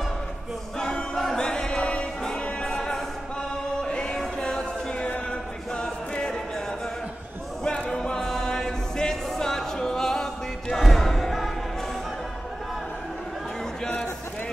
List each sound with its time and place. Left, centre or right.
0.7 s choir: centre
2.2 s music: centre
5.3 s a capella: centre
7.6 s music: centre